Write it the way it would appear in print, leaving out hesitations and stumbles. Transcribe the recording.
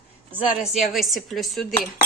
Зараз я висиплю сюди.